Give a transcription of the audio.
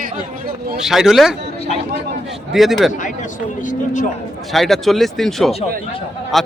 60 হলে দিয়ে দিবেন? 60 আর 40, 300। 60 আর 40, 300।